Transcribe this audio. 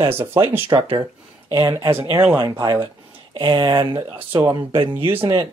As a flight instructor and as an airline pilot. And so I've been using it.